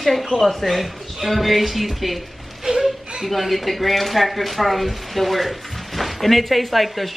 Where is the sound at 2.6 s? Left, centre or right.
Right.